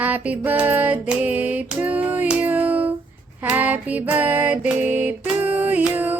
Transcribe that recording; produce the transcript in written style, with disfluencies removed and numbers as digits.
Happy birthday to you. Happy birthday to you.